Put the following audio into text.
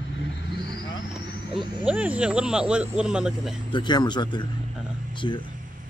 Where is it? What am I looking at? The camera's right there. See it?